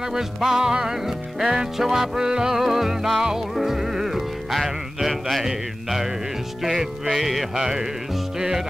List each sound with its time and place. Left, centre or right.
0.1 s music: centre
6.6 s music: centre